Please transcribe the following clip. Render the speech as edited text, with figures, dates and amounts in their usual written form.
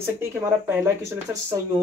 सकते हैं कि हमारा पहला क्वेश्चन है सर,